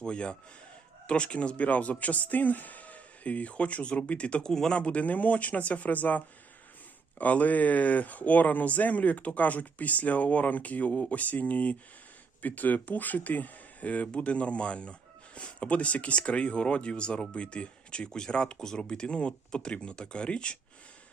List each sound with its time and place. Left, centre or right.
0.0 s speech: left
4.4 s speech: centre
4.7 s speech: left